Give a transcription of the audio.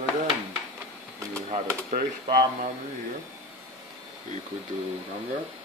Again, you had a space bar menu here, so you could do number.